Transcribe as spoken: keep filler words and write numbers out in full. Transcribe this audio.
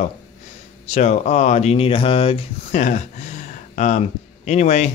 So, oh, do you need a hug? um, anyway.